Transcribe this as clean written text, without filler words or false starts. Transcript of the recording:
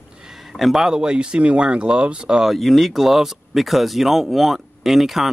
And by the way, you see me wearing gloves. You need gloves because you don't want any kind